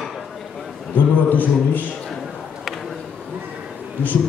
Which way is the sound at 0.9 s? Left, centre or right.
Left.